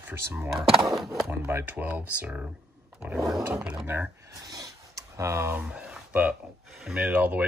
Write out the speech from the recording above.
For some more 1x12s or whatever to put in there. But I made it all the way.